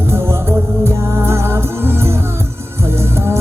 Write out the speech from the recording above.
ว่าอดอยาก คนตา